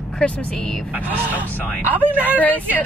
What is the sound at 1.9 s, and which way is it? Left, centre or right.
Speech, right.